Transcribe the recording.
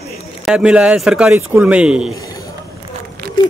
Tab मिला है सरकारी स्कूल में।